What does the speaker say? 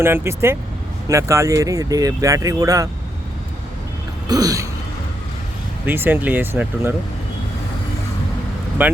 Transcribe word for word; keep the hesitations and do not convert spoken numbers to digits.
అనిపిస్తే నాకు కాల్ చేయరు. ఇది బ్యాటరీ కూడా రీసెంట్లీ వేసినట్టున్నారు. బండి.